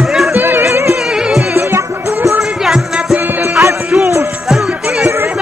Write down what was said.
یک حور جنتی۔ اچوش۔